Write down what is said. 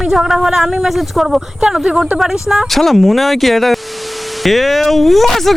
ঝগড়া হলে আমি মেসেজ করব, কেন তুই করতে পারিস না? শালা মনে হয় কি এটা।